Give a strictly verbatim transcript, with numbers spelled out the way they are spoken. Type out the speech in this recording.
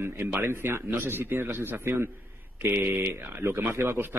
En Valencia. No sé si tienes la sensación que lo que más le va a costar.